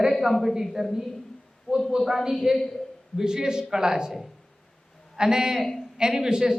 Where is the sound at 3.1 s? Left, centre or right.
Centre.